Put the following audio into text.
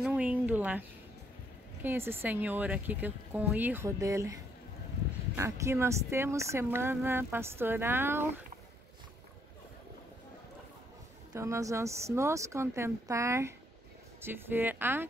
Não indo lá. Quem é esse senhor aqui com o hijo dele? Aqui nós temos semana pastoral. Então nós vamos nos contentar de ver a